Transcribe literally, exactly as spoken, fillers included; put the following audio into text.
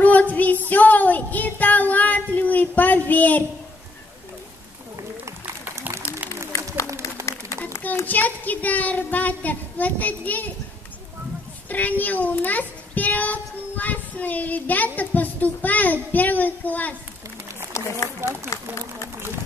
Народ веселый и талантливый, поверь. От Камчатки до Арбата в этот день в стране у нас первоклассные ребята поступают в первый класс.